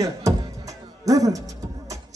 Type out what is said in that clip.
Level.